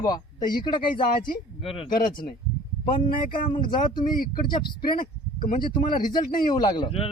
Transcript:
बुवा, तर इकडं काही जायची गरज. गरज नाही. पण नाही का, मग जेव्हा तुम्ही इकडच्या स्प्रेनं म्हणजे तुम्हाला रिझल्ट नाही येऊ लागलं.